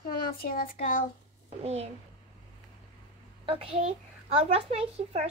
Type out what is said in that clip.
Come on, Elsia, let's go. Let me in. Okay, I'll brush my teeth first.